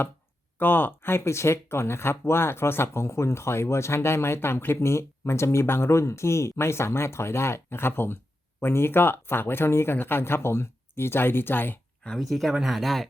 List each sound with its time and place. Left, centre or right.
0.6 s speech: left
12.1 s speech: centre